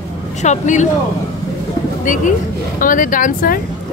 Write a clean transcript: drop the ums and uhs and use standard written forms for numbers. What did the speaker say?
স্বপ্নীল দেখি আমাদের ডান্সার।